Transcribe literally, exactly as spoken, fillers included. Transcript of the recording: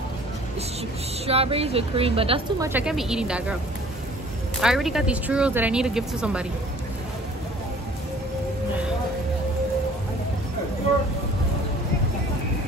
Strawberries with cream, but that's too much. I can't be eating that, girl. I already got these churros that I need to give to somebody.